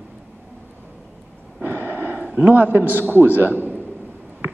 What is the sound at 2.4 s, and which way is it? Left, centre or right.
A man's voice, right.